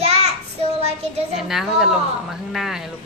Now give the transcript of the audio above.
That so like it doesn't เห็นนะเขาจะลง fall. มาข้างหน้าไงลูก